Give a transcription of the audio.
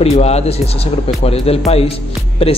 Privadas de Ciencias Agropecuarias del país.